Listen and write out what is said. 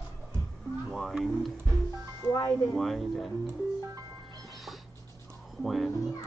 Wind. Widen. Widen. When.